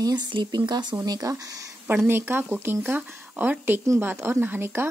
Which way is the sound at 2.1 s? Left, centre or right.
Right.